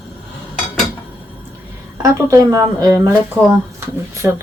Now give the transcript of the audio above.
A tutaj mam mleko, co